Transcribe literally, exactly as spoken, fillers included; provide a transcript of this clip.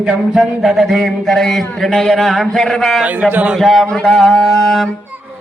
సందదధీం కరైస్త్రినయనాం సర్వాంగభూషామృతాం.